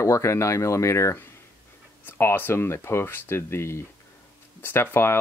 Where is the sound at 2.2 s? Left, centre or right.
Left.